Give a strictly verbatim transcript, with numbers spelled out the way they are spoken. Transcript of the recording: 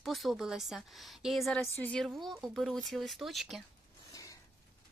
Приспособилася. Я її зараз всю зірву, оберу ці листочки.